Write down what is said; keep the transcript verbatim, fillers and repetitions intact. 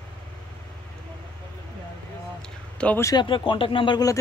তো অবশ্যই আপনার কন্ট্যাক্ট নাম্বারগুলোতে।